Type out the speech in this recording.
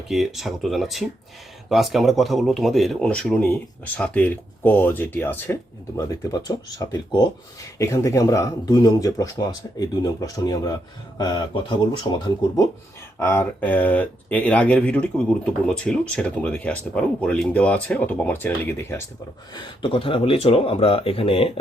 সবাইকে স্বাগত জানাচ্ছি। তো আজকে আমরা কথা বলবো তোমাদের অনুশীলনী 7-এর ক যেটি আছে, তোমরা দেখতে পাচ্ছ 7-এর ক। এখান থেকে আমরা 2 নং যে প্রশ্ন আছে, এই 2 নং প্রশ্ন নিয়ে আমরা কথা বলবো, সমাধান করব। আর এর আগের ভিডিওটি খুবই গুরুত্বপূর্ণ ছিল, সেটা তোমরা দেখে আসতে পারো, উপরে লিঙ্ক দেওয়া আছে অথবা আমার চ্যানেলে গিয়ে দেখে আসতে পারো। তো কথা না বলেই চলো আমরা এখানে।